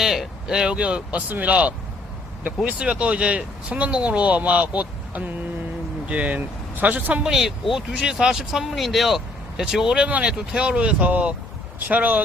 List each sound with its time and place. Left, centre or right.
0.0 s speech: centre; by 1.2 s right
1.3 s speech: right
7.3 s speech: centre; by 12.2 s right